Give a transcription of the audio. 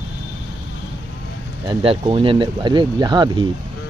अंदर कोने में, अरे यहाँ भी।